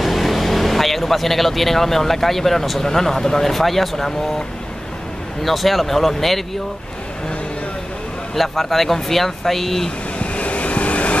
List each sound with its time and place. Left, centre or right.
0.0 s speech: centre
3.5 s speech: centre
5.4 s speech: centre
8.4 s speech: centre
10.1 s vehicle: left